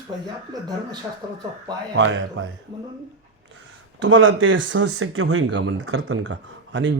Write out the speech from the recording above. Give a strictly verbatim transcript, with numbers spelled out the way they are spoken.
पाहिजे. आपल्या धर्मशास्त्राचा पाय आहे तो. पाय आहे, पाय. म्हणून तुम्हाला ते सहज शक्य होईल का, म्हणजे करताना का आणि?